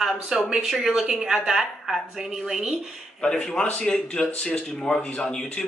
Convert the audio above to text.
So make sure you're looking at that at Zainey Laney. But if you want to see us do more of these on YouTube,